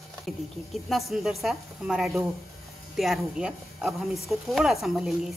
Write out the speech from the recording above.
ये देखिए कितना सुंदर सा हमारा डो तैयार हो गया। अब हम इसको थोड़ा सा मलेंगे।